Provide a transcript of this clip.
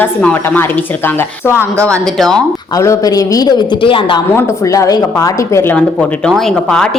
மாவட்டமாக அறிவிச்சிருக்காங்க. ஸோ அங்கே வந்துட்டோம். அவ்வளோ பெரிய வீடை விற்றுட்டு அந்த அமௌண்ட்டு ஃபுல்லாகவே எங்கள் பாட்டி பேரில் வந்து போட்டுட்டோம். எங்கள் பாட்டி.